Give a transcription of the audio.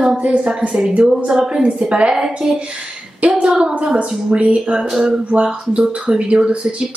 J'espère que cette vidéo vous aura plu, n'hésitez pas à la liker et à me dire en commentaire si vous voulez voir d'autres vidéos de ce type.